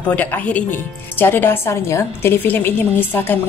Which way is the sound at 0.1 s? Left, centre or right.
Left.